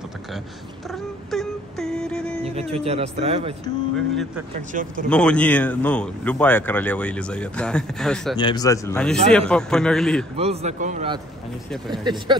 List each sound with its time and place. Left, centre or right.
0.8 s a sound: centre
2.7 s speech: centre
3.9 s speech: centre
4.6 s speech: right
5.1 s speech: centre
8.4 s a man's voice: centre
10.3 s speech: centre